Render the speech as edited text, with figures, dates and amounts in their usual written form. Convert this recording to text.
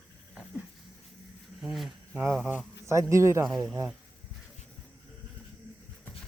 হ্যাঁ হ্যাঁ, সাইড দিবেই না হয়। হ্যাঁ।